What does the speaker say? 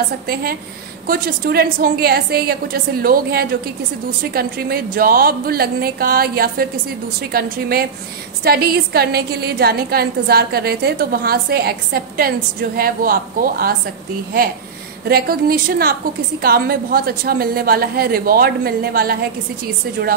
सकते हैं। कुछ स्टूडेंट्स होंगे ऐसे या कुछ ऐसे लोग हैं जो कि किसी दूसरी कंट्री में जॉब लगने का या फिर किसी दूसरी कंट्री में स्टडीज़ करने के लिए जाने का इंतज़ार कर रहे थे, तो वहाँ से एक्सेप्टेंस जो है वो आपको आ सकती है। रिकॉग्निशन आपको किसी काम में बहुत अच्छा मिलने वाला है, रिवॉर्ड मिलने वाला है किसी चीज़ से जुड़ा।